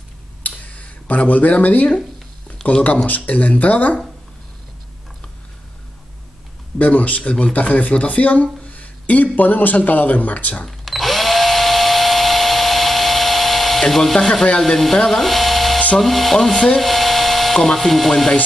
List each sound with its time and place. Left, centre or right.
0.4 s a sound: left
2.6 s a sound: centre
3.1 s speech: left
6.8 s speech: left
10.9 s drill: centre
15.0 s electric toothbrush: centre
16.0 s speech: centre
16.5 s speech: centre
16.8 s dental drill: centre
17.7 s speech: centre